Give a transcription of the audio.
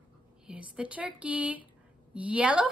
Here's the turkey. Yellow.